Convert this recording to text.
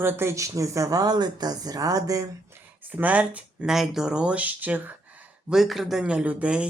Бюрократичні завали та зради, смерть найдорожчих, викрадення людей.